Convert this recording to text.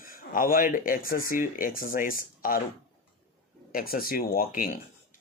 Avoid excessive exercise or excessive walking.